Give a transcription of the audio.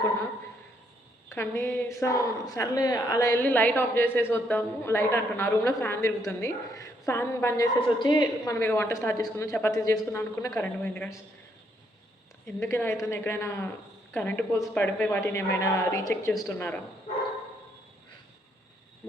అనుకున్నా. కనీసం సర్లే అలా వెళ్ళి లైట్ ఆఫ్ చేసేసి వద్దాము, లైట్ అంటున్నా, రూమ్లో ఫ్యాన్ తిరుగుతుంది, ఫ్యాన్ బంద్ చేసేసి వచ్చి మనం ఇక వంట స్టార్ట్ చేసుకుందాం, చపాతీ చేసుకుందాం అనుకున్న కరెంట్ పోయింది గైస్. ఎందుకు ఇలా అవుతుంది? ఎక్కడైనా కరెంటు పోల్స్ పడిపోయి వాటిని ఏమైనా రీచెక్ చేస్తున్నారా?